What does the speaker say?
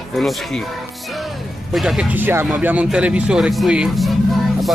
Uno schifo. Poi già che ci siamo, abbiamo un televisore qui.